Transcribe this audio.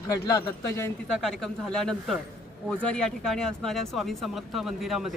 घडला दत्त जयंतीचा कार्यक्रम झाल्यानंतर ओझर या ठिकाणी असणाऱ्या स्वामी समर्थ मंदिरामध्ये.